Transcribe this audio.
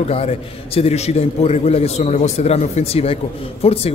Giocare, siete riusciti a imporre quelle che sono le vostre trame offensive. Ecco, forse.